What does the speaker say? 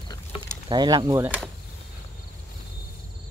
Cái lặng luôn đấy.